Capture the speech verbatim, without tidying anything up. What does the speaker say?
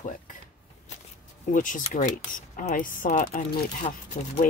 Quick, which is great. I thought I might have to wait.